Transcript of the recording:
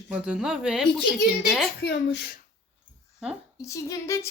Çıkmadığında ve bu İki günde şekilde çıkıyormuş. Ha? 2 günde.